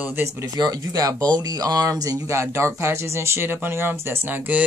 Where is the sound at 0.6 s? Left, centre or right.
Right.